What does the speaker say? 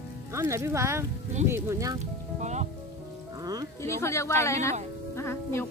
อ๋อไหนพี่ฟ้าบีบหมดยัง พอแล้ว อ๋อ ที่นี่เขาเรียกว่าอะไรนะนะคะเหนียว